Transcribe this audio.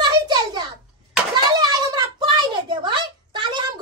नहीं चल जात। चले आई हमरा पाई नहीं देबै ताले हम।